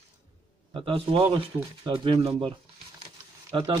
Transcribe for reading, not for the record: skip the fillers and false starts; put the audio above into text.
دا تاسو واغشتو، دا دویم لمبر دا تاسو.